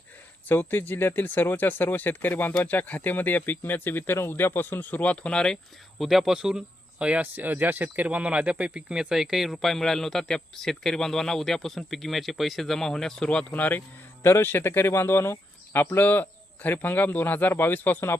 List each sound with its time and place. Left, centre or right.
0.4 s speech: left
6.0 s speech: centre
7.0 s speech: centre; by 18.2 s left